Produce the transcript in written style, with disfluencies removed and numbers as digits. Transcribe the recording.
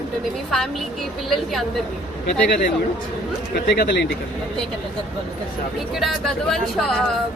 ఉంటుంది మీ ఫ్యామిలీకి, పిల్లలకి, అందరికీ. ప్రత్యేకత ఏమి మేడం? ప్రత్యేకతలు ఏంటి ఇక్కడ? ఇక్కడ గద్వాల్.